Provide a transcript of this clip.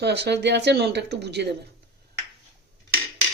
Soya sauce দেওয়া আছে, নুনটা একটু বুঝিয়ে দেবেন।